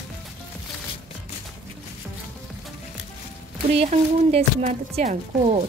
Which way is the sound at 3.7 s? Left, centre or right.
Right.